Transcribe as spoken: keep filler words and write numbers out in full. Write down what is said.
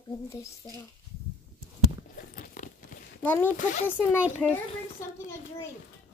This though. Let me put this in my purse. Bring something a drink.